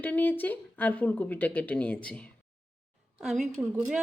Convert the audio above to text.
কেটে নিয়েছি আর ফুলকপিটা কেটে নিয়েছি। আমি ফুলকপি।